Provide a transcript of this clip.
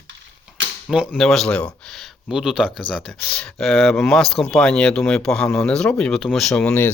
Ну, неважливо. Буду так казати. Маст компанія, я думаю, поганого не зробить, бо тому що вони.